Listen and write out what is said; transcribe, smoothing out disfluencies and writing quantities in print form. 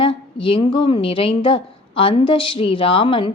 எங்கும் நிறைந்த அந்த ஸ்ரீராமன்.